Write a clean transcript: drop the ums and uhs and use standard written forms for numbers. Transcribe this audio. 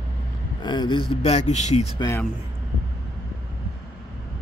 And this is the back of sheets, family.